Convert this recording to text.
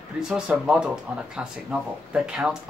But it's also modelled on a classic novel, The Count